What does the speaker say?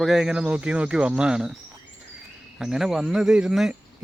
പുറകെ ഇങ്ങനെ നോക്കി നോക്കി വന്നതാണ്. അങ്ങനെ വന്നത് ഇരുന്ന്.